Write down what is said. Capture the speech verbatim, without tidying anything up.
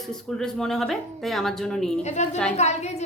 School dress মনে হবে, তাই আমার জন্য নিইনি। এটার জন্য তাই কালকে।